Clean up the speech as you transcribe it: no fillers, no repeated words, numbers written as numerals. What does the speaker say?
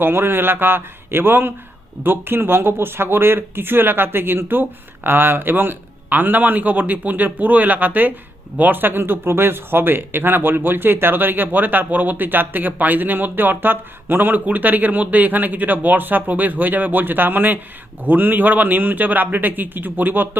কমোরিন এলাকা এবং দক্ষিণ বঙ্গোপসাগরের কিছু এলাকাতে কিন্তু এবং আন্দামান নিকোবর দ্বীপপুঞ্জের পুরো এলাকাতে বর্ষা কিন্তু প্রবেশ হবে। এখানে বলছে এই 13 তারিখের পরে তার পরবর্তী 4 থেকে 5 দিনের মধ্যে, অর্থাৎ মোটামুটি 20 তারিখের মধ্যে এখানে কিছুটা বর্ষা প্রবেশ হয়ে যাবে বলছে। তার মানে ঘূর্ণিঝড় বা নিম্নচাপের আপডেটে কি কিছু পরিবর্তন?